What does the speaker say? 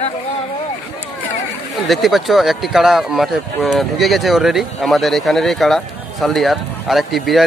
দেখতে পাচ্ছ একটি কাড়া মাঠে ঢুকে গেছে অলরেডি, আমাদের এখানেরই কাড়া শালডিয়ার। আর একটি বিড়াল।